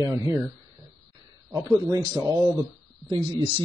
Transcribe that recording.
Down here. I'll put links to all the things that you see.